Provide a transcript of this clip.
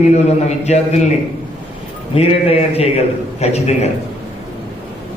విలువలు ఉన్న విద్యార్థుల్ని మీరే తయారు చేయగలరు ఖచ్చితంగా.